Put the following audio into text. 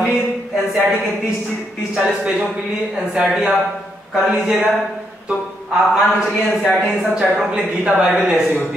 NCERT के 30-40 पेजों के लिए एनसीईआरटी आप कर लीजिएगा, तो आप मान के चलिए एनसीईआरटी इन सब चैप्टरों के लिए गीता बाइबल जैसी होती है।